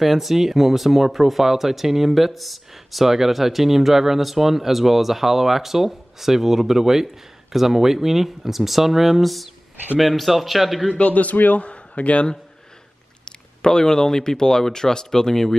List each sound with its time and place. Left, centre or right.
0.0 s a man's voice: centre
11.0 s a man's voice: left
11.6 s a man's voice: left
13.2 s speech: centre